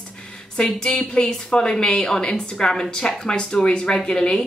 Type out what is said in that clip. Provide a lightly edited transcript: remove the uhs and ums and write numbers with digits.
So do please follow me on Instagram and check my stories regularly.